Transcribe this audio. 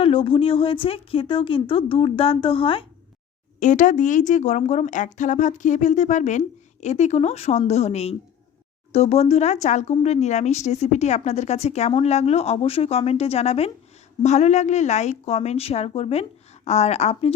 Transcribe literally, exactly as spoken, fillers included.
লোভনীয় হয়েছে, খেতেও কিন্তু দুর্দান্ত হয়। এটা দিয়েই যে গরম গরম এক থালা ভাত খেয়ে ফেলতে পারবেন, এতে কোনো সন্দেহ নেই। তো বন্ধুরা, চাল কুমড়োর নিরামিষ রেসিপিটি আপনাদের কাছে কেমন লাগলো অবশ্যই কমেন্টে জানাবেন। ভালো লাগলে like, comment, share করবেন। আর আপনি